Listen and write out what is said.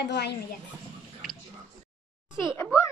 A doua imediat. Și, bun.